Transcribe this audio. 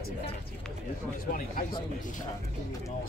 There's one in Hazelwood.